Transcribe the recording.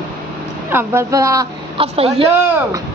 अब बस बस, अब सही है।